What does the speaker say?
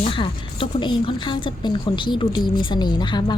ค่ะ ตัวคุณเองค่อนข้างจะเป็นคนที่ดูดีมีเสน่ห์นะคะบาง